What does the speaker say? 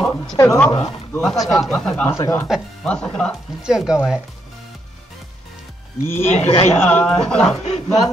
いっちゃうか。まさかまさかまさかまさか。いっちゃうかお前。いい食らいつき。なん。